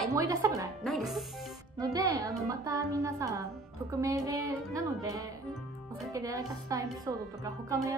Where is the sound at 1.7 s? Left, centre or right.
Centre.